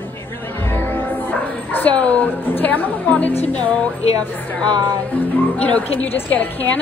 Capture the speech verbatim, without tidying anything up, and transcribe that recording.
So Tamala wanted to know if, uh, you know, can you just get a can